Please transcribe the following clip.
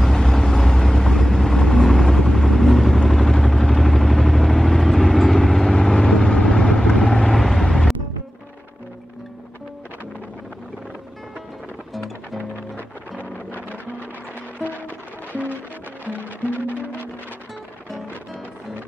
(no speech)